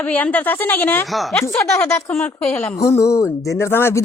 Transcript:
আমি তোর চাচি নাকি না? হ্যাঁ। 100 দাঁত দাঁত খুমার খুঁয়ে হেলাম। শুনুন, জেনের জামাই।